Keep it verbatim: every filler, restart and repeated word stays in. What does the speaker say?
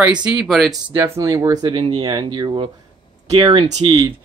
Pricey, but it's definitely worth it in the end. You will guaranteed.